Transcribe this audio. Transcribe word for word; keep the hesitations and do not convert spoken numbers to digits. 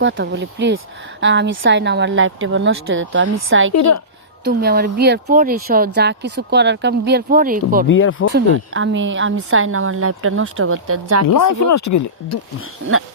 কথা বলি প্লিজ। আমি চাই না আমার লাইফটা এবার নষ্ট হয়ে যেত। আমি চাই কি এটা- তুমি আমার বিয়ের পরে সব যা কিছু করার কাম বিয়ের পরেই করো। বিয়ের পর শোনো, আমি আমি চাই না আমার লাইফটা নষ্ট করতে, যা কিছু লাইফ নষ্ট করলে না।